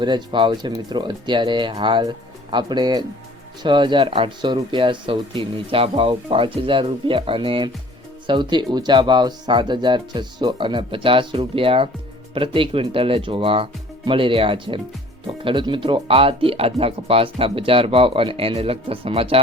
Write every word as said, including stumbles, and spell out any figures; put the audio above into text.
Average ભાવ છે મિત્રો અત્યારે હાલ આપણે છ હજાર આઠસો રૂપિયા, સૌથી નીચા ભાવ પાંચ હજાર રૂપિયા અને સૌથી ઊંચા ભાવ સાત હજાર છસો અને પચાસ રૂપિયા પ્રતિ ક્વિન્ટલે જોવા મળી રહ્યા છે. તો ખેડૂત મિત્રો, આ હતી આજના કપાસના બજાર ભાવ અને એને લગતા સમાચાર.